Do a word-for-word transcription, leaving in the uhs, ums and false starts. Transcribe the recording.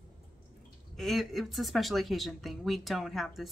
It, it's a special occasion thing. We don't have this.